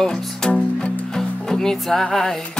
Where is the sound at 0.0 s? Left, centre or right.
Centre.